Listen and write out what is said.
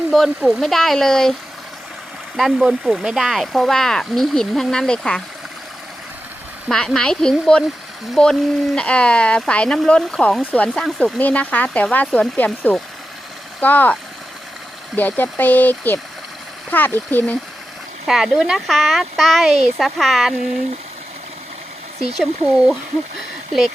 บนปลูกไม่ได้เลย ด้านบนปลูกไม่ได้ เพราะว่ามีหินทั้งนั้นเลยค่ะ หมายถึงบน ฝายน้ำล้นของสวนสร้างสุขนี่นะคะ แต่ว่าสวนเปี่ยมสุข ก็ เดี๋ยวจะไปเก็บ ภาพอีกทีนึง ค่ะดูนะคะ ใต้สะพาน สีชมพู เหล็ก